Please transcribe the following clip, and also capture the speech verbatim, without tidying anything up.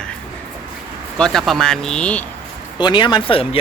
ก็จะประมาณนี้ ตัวนี้มันเสริมเยอะ